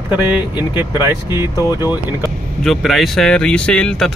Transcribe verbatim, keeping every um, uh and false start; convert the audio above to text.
करें इनके प्राइस की तो जो इनका जो प्राइस है रीसेल तथा।